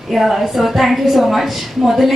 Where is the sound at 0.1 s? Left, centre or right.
Centre.